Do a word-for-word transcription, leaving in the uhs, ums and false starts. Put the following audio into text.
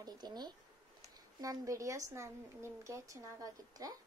ಮಾಡಿದ್ದೀನಿ. ನನ್ನ ವಿಡಿಯೋಸ್ ನಾನು ನಿಮಗೆ ಚೆನ್ನಾಗಾಗಿದ್ದರೆ.